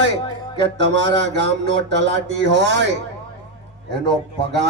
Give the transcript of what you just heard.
કે તમારા ગામનો તલાટી હોય, એનો પગાર.